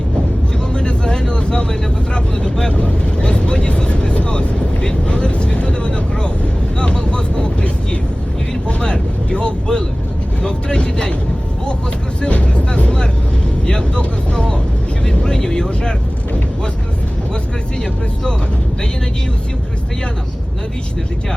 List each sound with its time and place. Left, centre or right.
0.7 s vehicle: left
10.4 s speech: left
12.3 s music: left
13.7 s speech: left